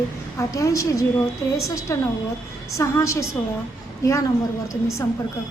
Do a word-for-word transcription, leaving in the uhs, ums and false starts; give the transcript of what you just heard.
अठ्ठ्याऐंशी झिरो त्रेसष्ट नव्वद सहाशे सोळा या नंबरवर तुम्ही संपर्क.